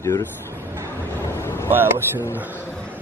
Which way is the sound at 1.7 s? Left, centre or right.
Right.